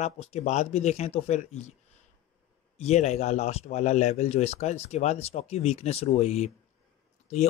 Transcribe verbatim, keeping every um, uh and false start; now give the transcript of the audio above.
आप उसके बाद भी देखें तो फिर ये रहेगा लास्ट वाला लेवल जो इसका, इसके बाद स्टॉक की वीकनेस शुरू होएगी। तो ये।